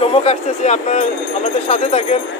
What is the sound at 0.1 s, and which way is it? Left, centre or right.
Speech, left.